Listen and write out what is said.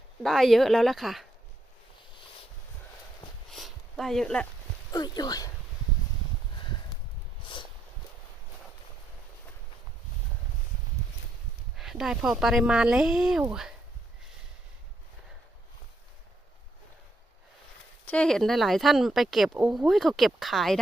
ได้เยอะแล้วล่ะค่ะ ได้เยอะแล้วเอ้ยโอ้ย ได้พอปริมาณแล้ว เจ๊เห็นหลายๆท่านไปเก็บโอ้ยเขาเก็บขาย